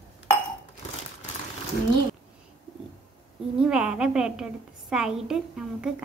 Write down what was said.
ഇനി വേറെ ബ്രെഡ് എടുത്ത് സൈഡ് നമുക്ക്.